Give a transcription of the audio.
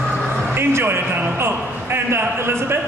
Enjoy it, Donald. Oh, and Elizabeth?